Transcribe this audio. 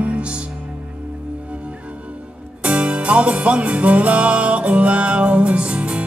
All the fun the law allows.